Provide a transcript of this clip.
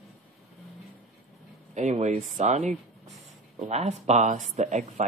Anyways, Sonic's last boss, the Egg.